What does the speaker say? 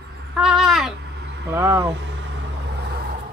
Hello.